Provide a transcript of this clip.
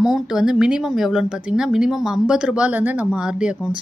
Amount வந்து minimum எவ்வளோன்னு பார்த்தீங்கன்னா, மினிமம் 50 ரூபாயிலேருந்து நம்ம ஆர்டி அக்கௌண்ட்.